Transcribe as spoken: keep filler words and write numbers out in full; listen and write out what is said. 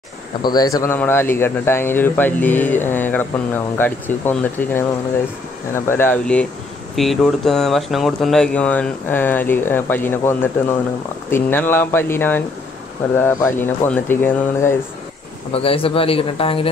അപ്പോൾ ഗൈസ്, അപ്പോൾ നമ്മുടെ അലിഗഡിന്റെ ടാങ്കിൽ ഒരു പല്ലി കിടപ്പുണ്ട്. അവൻ കടിച്ച് കൊന്നിട്ടിരിക്കണേന്ന് തോന്നുന്നു ഗൈസ്. ഞാനപ്പോൾ രാവിലെ ഫീഡ് കൊടുത്ത് ഭക്ഷണം കൊടുത്തുണ്ടാക്കി അവൻ അലി പല്ലീനെ കൊന്നിട്ട് തോന്നുന്നു. തിന്നാനുള്ള പല്ലീനെ അവൻ വെറുതെ പല്ലീനെ കൊന്നിട്ടിരിക്കണേന്ന് തോന്നുന്നു ഗൈസ്. അപ്പോൾ ഗൈസ്, അപ്പോൾ അലിഗഡിന്റെ ടാങ്കിൽ.